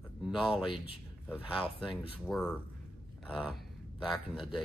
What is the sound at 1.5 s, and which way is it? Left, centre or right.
Speech, centre.